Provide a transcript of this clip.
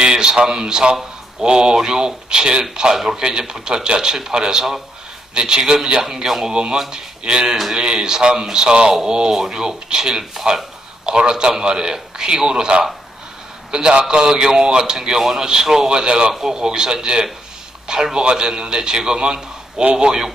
2, 3, 4, 5, 6, 7, 8 이렇게 이제 붙었죠. 7, 8에서. 근데 지금 이제 한 경우 보면 1, 2, 3, 4, 5, 6, 7, 8 걸었단 말이에요. 퀵으로 다. 근데 아까 그 경우 같은 경우는 slow가 돼갖고 거기서 이제 8보가 됐는데 지금은 5보, 6.